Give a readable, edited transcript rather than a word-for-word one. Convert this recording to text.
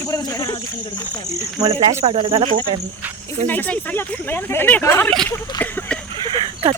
ಮೊಲ ಫ್ಲಾಶ್ ಪಾಡುವಲ್ಲ ಪೋಪೆ.